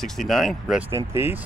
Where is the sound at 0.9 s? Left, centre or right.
Centre.